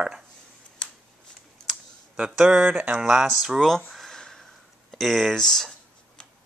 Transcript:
The third and last rule is